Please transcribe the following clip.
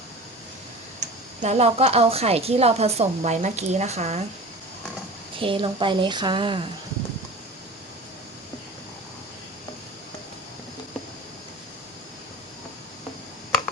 แล้วเราก็เอาไข่ที่เราผสมไว้เมื่อกี้นะคะ เทลงไปเลยค่ะ